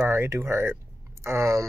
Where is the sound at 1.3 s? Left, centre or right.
Right.